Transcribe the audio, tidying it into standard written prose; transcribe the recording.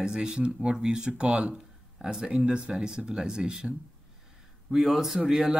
What we used to call as the Indus Valley Civilization. We also realize